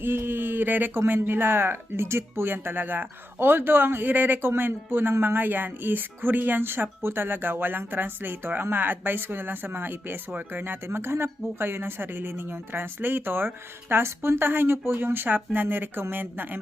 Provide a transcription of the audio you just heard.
I-re-recommend nila, legit po yan talaga. Although, ang i-re-recommend po ng mga yan is Korean shop po talaga, walang translator. Ang ma-advise ko na lang sa mga EPS worker natin, maghanap po kayo ng sarili ninyong translator, tapos puntahan nyo po yung shop na nirecommend ng